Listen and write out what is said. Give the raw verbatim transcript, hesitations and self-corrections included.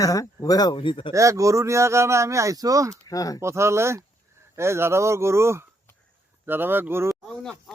এ গৰু নিয়াৰ কাৰণে আমি আহিছো পথাৰলৈ। এই যাদৱৰ গৰু, যাদৱৰ গৰু।